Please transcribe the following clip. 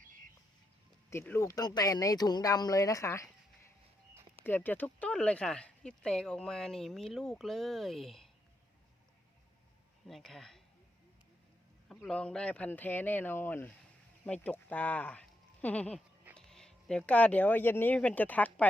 ติดลูกตั้งแต่ในถุงดำเลยนะคะ เกือบจะทุกต้นเลยค่ะ ที่แตกออกมานี่มีลูกเลย นะคะ รับรองได้พันธุ์แท้แน่นอน ไม่จกตา เดี๋ยวเย็นนี้มันจะทักไป